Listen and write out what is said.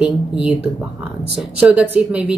YouTube account. So that's it, my video.